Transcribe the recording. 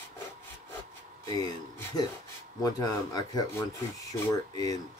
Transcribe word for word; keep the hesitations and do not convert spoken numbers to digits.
And one time I cut one too short and